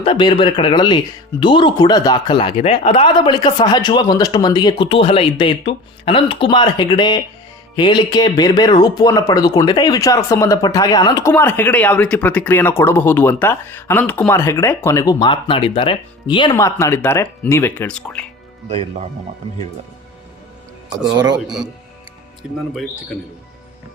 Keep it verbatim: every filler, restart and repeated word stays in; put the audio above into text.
ಬೇರೆ ಬೇರೆ ಕಡೆಗಳಲ್ಲಿ ದೂರು ಕೂಡ ದಾಖಲಾಗಿದೆ. ಅದಾದ ಬಳಿಕ ಸಹಜವಾಗಿ ಒಂದಷ್ಟು ಮಂದಿಗೆ ಕುತೂಹಲ ಇದ್ದೇ ಇತ್ತು. ಅನಂತಕುಮಾರ್ ಹೆಗಡೆ ಹೇಳಿಕೆ ಬೇರೆ ಬೇರೆ ರೂಪವನ್ನು ಪಡೆದುಕೊಂಡಿದೆ. ಈ ವಿಚಾರಕ್ಕೆ ಸಂಬಂಧಪಟ್ಟ ಹಾಗೆ ಅನಂತಕುಮಾರ್ ಹೆಗಡೆ ಯಾವ ರೀತಿ ಪ್ರತಿಕ್ರಿಯೆಯನ್ನು ಕೊಡಬಹುದು ಅಂತ ಅನಂತಕುಮಾರ್ ಹೆಗಡೆ ಕೊನೆಗೂ ಮಾತನಾಡಿದ್ದಾರೆ. ಏನು ಮಾತನಾಡಿದ್ದಾರೆ, ನೀವೇ ಕೇಳಿಸ್ಕೊಳ್ಳಿ. ಇಲ್ಲ ಅನ್ನೋ ಮಾತನ್ನು ಹೇಳಿದ್ದಾರೆ. ಅದು ಅವರ ಇದು ನನ್ನ ವೈಯಕ್ತಿಕ ನಿಲುವು.